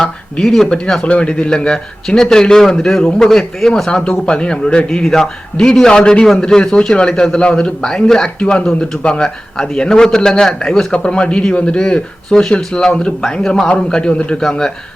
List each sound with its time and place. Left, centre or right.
0.0 s a man's voice: centre